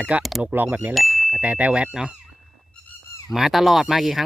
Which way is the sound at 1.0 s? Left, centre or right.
Centre.